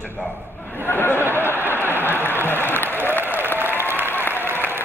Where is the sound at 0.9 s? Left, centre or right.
Left.